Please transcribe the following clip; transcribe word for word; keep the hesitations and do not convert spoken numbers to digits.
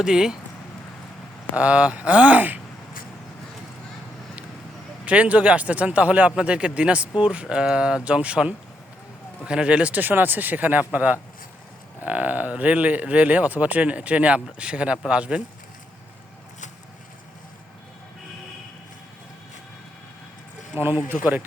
যদি ট্রেন যোগে আসতে চান তাহলে আপনাদেরকে দিনাজপুর জংশন, ওখানে রেল স্টেশন আছে, সেখানে আপনারা রেলে রেলে অথবা ট্রেন ট্রেনে সেখানে আপনারা আসবেন। মনোমুগ্ধকর।